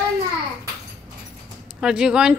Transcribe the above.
Are you going